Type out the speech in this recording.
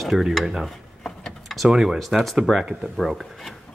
Dirty right now. So anyways, that's the bracket that broke.